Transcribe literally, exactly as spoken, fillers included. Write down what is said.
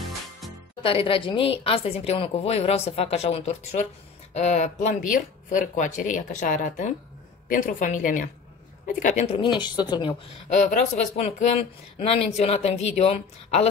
Salutare, dragii mei! Astăzi împreună cu voi vreau să fac așa un tortișor uh, plambir, fără coacere, ia că așa arată, pentru familia mea. Adică pentru mine și soțul meu. Uh, vreau să vă spun că n-am menționat în video, a